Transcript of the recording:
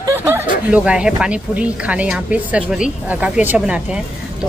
हम लोग आए हैं पानी पूरी खाने यहाँ पे, सरवरी काफ़ी अच्छा बनाते हैं। तो।